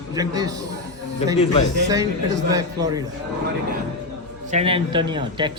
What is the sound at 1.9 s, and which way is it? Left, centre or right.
A man's voice, centre.